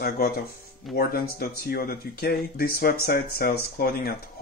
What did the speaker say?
I got off wardens.co.uk. This website sells clothing at